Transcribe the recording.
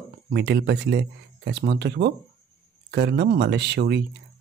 Medal পাইছিলে। Guys, মনত ৰাখিব, কৰ্ণম মালেশ্বৰী।